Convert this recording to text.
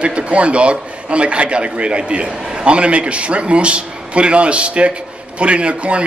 Picked a corn dog. And I'm like, I got a great idea. I'm going to make a shrimp mousse, put it on a stick, put it in a corn.